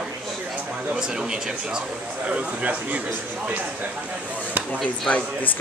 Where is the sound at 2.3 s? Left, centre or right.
Right.